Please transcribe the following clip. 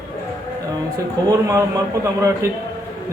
এবং সেই খবর মারফত আমরা ঠিক।